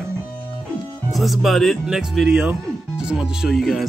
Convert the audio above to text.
So that's about it. Next video, just wanted to show you guys.